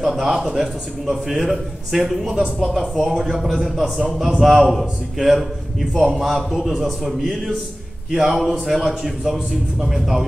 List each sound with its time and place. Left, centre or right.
0.2 s a man's voice: centre